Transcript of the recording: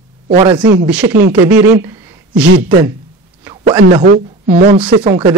ورزين بشكل كبير جدا، وأنه منصت.